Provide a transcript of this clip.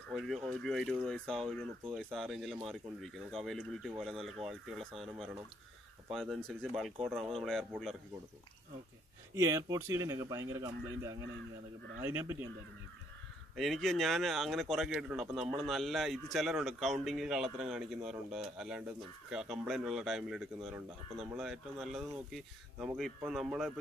ഒരു രൂപ 20 പൈസ, ഒരു 30 പൈസ ആ റേഞ്ചിൽ മാറിക്കൊണ്ടിരിക്കും. നമുക്ക് അവൈലബിലിറ്റി പോലെ നല്ല ക്വാളിറ്റിയുള്ള സാധനം വരണം. അപ്പോൾ അതനുസരിച്ച് ബൾക്ക് ഓർഡർ ആകുമ്പോൾ നമ്മൾ എയർപോർട്ടിൽ ഇറക്കി കൊടുക്കും. ഓക്കെ. ഈ എയർപോർട്ട് സീഡിനൊക്കെ ഭയങ്കര കംപ്ലൈൻറ്റ് അങ്ങനെ ഇങ്ങനെയാന്നൊക്കെ പറഞ്ഞു, അതിനെപ്പറ്റി എന്തായിരുന്നു അഭിപ്രായം? ഞാൻ അങ്ങനെ കുറേ കേട്ടിട്ടുണ്ട്. അപ്പം നമ്മൾ നല്ല ഇത് ചിലരുണ്ട് കൗണ്ടിങ്ങിൽ കള്ളത്തരം കാണിക്കുന്നവരുണ്ട്, അല്ലാണ്ട് കംപ്ലൈൻ്റ് ഉള്ള ടൈമിൽ എടുക്കുന്നവരുണ്ട്. അപ്പം നമ്മൾ ഏറ്റവും നല്ലത് നോക്കി നമുക്ക് ഇപ്പം നമ്മളിപ്പോൾ.